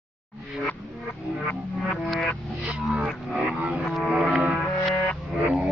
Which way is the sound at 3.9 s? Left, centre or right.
Centre.